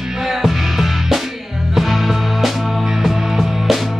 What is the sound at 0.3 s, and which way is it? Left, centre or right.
Music, centre.